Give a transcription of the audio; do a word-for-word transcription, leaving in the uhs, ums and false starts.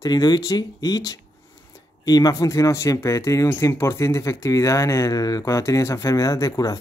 Tenido Ichi, Ich, y me ha funcionado siempre. He tenido un cien por ciento de efectividad en el, cuando he tenido esa enfermedad de curación.